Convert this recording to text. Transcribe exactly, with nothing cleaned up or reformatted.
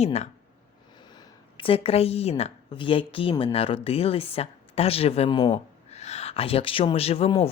Це країна, в якій ми народилися та живемо. А якщо ми живемо в